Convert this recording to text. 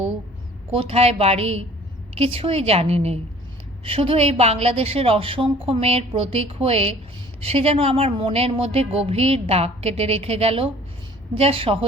কোথায় বাড়ি কিছুই জানি নে। শুধু এই বাংলাদেশের অসংখ্য মেয়ের প্রতীক হয়ে সে যেন আমার মনের মধ্যে গভীর দাগ কেটে রেখে গেল, যা সহজ।